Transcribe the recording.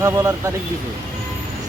বলার তারিখ দিছে।